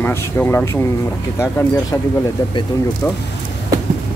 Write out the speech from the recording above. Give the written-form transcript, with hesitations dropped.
Mas dong langsung rakit akang, biar sa juga lihat dia petunjuk toh.